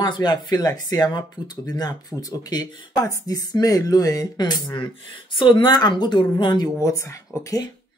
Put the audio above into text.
Ones where I feel like say I want put to the now put, okay? But the smell alone, eh? So now I'm going to run the water, okay?